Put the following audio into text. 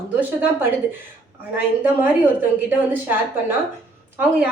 சந்தோஷம் தான் படுது. ஆனால் இந்த மாதிரி ஒருத்தவங்க கிட்ட வந்து ஷேர் பண்ணால் அவங்க.